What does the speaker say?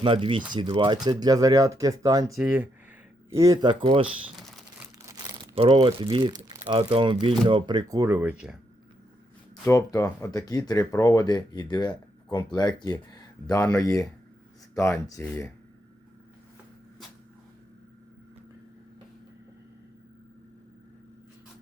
На 220 для зарядки станції. І також провод від автомобільного прикурювача. Тобто отакі три проводи йде в комплекті даної станції.